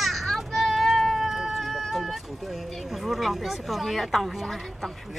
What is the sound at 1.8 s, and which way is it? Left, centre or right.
Speech, centre.